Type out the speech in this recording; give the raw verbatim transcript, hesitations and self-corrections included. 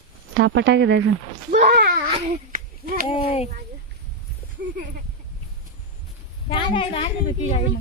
टापा टाकत अजून.